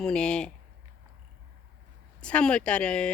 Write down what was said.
때문에 3월달을.